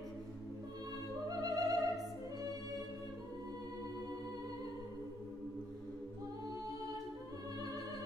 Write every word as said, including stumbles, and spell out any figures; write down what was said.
My works in vain. But